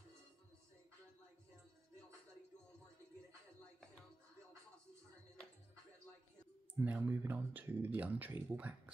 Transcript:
Now moving on to the untradeable packs.